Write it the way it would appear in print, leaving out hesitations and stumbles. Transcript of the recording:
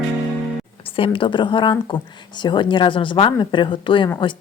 Всім доброго ранку! Сьогодні разом з вами приготуємо ось